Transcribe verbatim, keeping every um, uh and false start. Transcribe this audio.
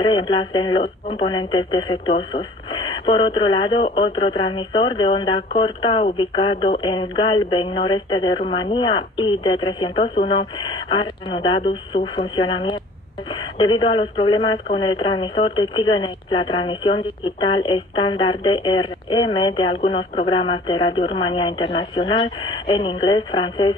Reemplacen los componentes defectuosos. Por otro lado, otro transmisor de onda corta ubicado en Galbeni, noreste de Rumanía, I D trescientos uno, ha reanudado su funcionamiento. Debido a los problemas con el transmisor de Tigănești, la transmisión digital estándar D R M de algunos programas de Radio Rumanía Internacional en inglés, francés,